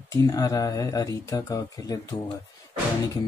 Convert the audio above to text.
3 आ रहा है, रीता का अकेले 2 है, यानी कि।